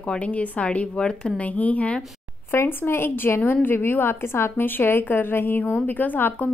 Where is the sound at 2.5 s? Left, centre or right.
Left.